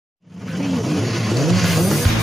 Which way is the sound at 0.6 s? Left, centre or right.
Centre.